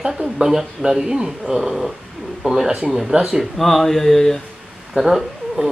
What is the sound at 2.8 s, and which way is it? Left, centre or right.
Speech, centre.